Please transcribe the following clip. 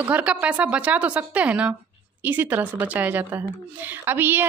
तो घर का पैसा बचा तो सकते हैं ना, इसी तरह से बचाया जाता है। अभी ये।